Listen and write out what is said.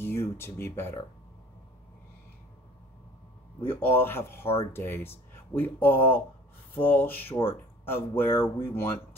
You to be better. We all have hard days. We all fall short of where we want.